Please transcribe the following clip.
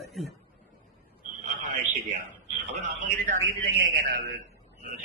ഇല്ല. ആ, ശരിയാണ്. അപ്പൊ നമുക്കിതിന് അറിയത്തില്ലെങ്കിൽ എങ്ങനെയാ അത്?